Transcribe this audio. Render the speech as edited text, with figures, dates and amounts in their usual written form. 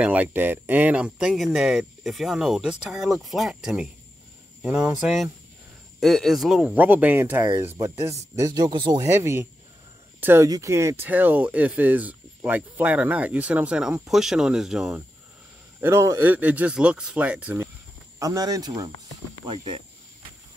Like that. And I'm thinking that if y'all know, this tire look flat to me. You know what I'm saying? It's little rubber band tires, but this joker so heavy till you can't tell if it's like flat or not. You see what I'm saying? I'm pushing on this joint. It just looks flat to me. I'm not into rims like that.